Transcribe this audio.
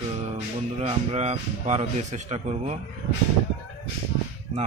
তো বন্ধুরা, আমরা 12 দিয়ে চেষ্টা করব। না।